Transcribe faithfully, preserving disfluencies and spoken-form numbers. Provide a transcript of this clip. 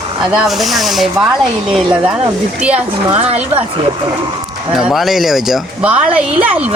அதாவது நாங்கள் இந்த வாழை இலையில தான் வித்தியாசமான அல்வா செய்ய போகிறோம். வாழையில வச்சோம். வாழை இலை அல்வா.